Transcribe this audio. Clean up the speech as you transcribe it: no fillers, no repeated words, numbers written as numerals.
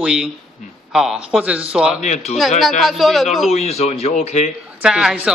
音，好，或者是说念主菜单，念到录音的时候你就 OK，再按一次。